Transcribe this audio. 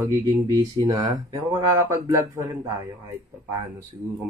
Magiging busy na. Pero makakapag-vlog pa rin tayo kahit paano siguro.